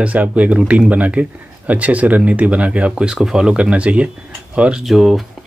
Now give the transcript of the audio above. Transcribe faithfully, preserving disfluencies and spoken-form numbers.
से आपको एक रूटीन बना के, अच्छे से रणनीति बना के आपको इसको फॉलो करना चाहिए। और जो।